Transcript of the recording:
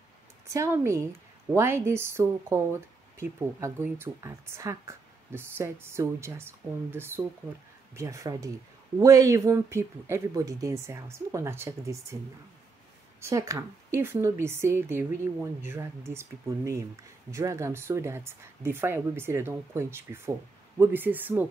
Tell me why these so-called people are going to attack the said soldiers on the so-called Biafra Day, where even people, everybody dey inside house. I'm gonna check this thing now. Check am. If no be say they really want drag these people name, drag am so that the fire will be say they don't quench before, will be say smoke.